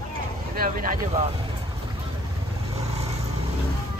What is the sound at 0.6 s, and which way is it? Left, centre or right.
Speech, right.